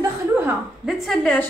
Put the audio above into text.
ندخلوها للثلاجه.